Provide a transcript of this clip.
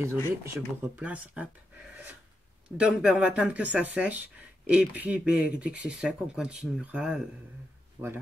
Désolée, je vous replace. Hop. Donc, ben, on va attendre que ça sèche. Et puis, ben, dès que c'est sec, on continuera. Voilà.